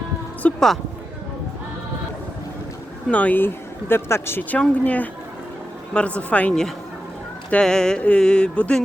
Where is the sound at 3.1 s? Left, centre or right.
Centre.